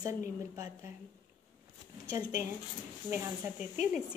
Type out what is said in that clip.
नहीं मिल पाता है। चलते हैं, मैं आंसर देती हूँ।